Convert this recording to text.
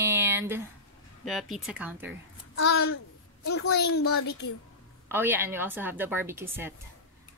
And the pizza counter. Including barbecue. Oh yeah, and we also have the barbecue set.